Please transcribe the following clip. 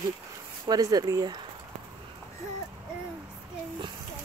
What is it, Leah?